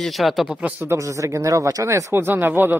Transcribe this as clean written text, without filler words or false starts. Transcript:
Trzeba to po prostu dobrze zregenerować. Ona jest chłodzona wodą.